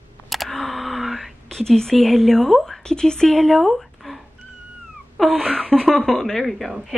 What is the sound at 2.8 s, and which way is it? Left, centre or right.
A woman's voice, centre.